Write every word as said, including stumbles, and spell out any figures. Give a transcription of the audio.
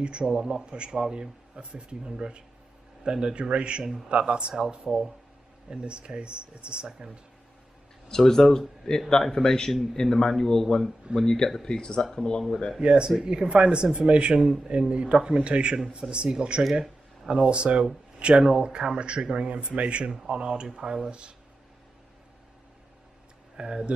Neutral or not pushed value of fifteen hundred. Then the duration that that's held for, in this case, it's a second. So is those that information in the manual when, when you get the piece, does that come along with it? Yeah, so you can find this information in the documentation for the Seagull trigger and also general camera triggering information on ArduPilot. Uh,